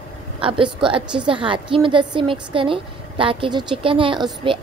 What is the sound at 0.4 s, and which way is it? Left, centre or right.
A woman's voice, centre.